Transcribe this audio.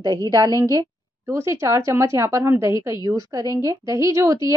दही डालेंगे। 2 से 4 चम्मच यहाँ पर हम दही का यूज़ करेंगे। दही जो होती है